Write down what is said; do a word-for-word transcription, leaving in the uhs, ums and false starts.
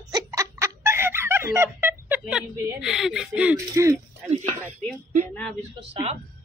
नहीं भैया, लिपस्टिक ऐसे ही बोलती है। अभी दिखाती हूँ, है ना। अब इसको साफ।